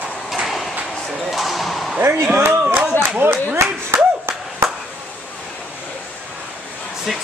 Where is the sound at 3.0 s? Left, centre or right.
Right.